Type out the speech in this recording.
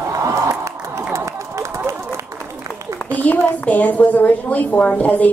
The U.S. Bands was originally formed as a